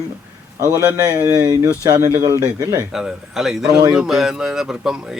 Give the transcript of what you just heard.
അതുപോലെ തന്നെ ന്യൂസ് ചാനലുകളുടെയൊക്കെ അല്ലേ? അതെ അതെ. അല്ല, ഇതിലൊന്നും ഇപ്പം.